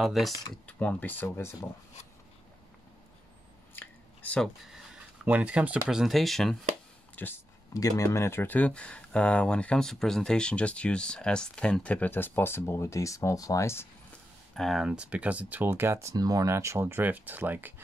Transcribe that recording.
This, it won't be so visible. So when it comes to presentation, just give me a minute or two. When it comes to presentation, just use as thin tippet as possible with these small flies, and because it will get more natural drift, like.